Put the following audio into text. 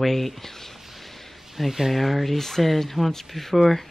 Wait, like I already said once before.